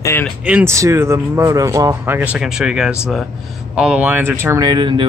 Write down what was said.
And into the modem, well, I guess I can show you guys all the lines are terminated into